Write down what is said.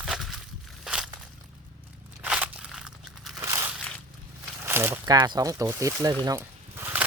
ได้ปากกาสองตัวติดเลยพี่น้อง